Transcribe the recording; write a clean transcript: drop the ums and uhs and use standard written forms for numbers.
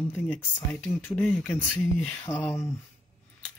Something exciting today. You can see.